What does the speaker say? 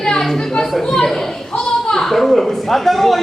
Блядь, вы позволили, голова! Второе, вы А дороги.